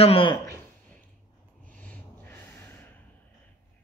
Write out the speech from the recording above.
Mo.